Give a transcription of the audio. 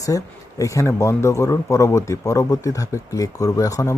এখানে বন্ধ করুন, পরবর্তী ধাপে ক্লিক করব। এখন।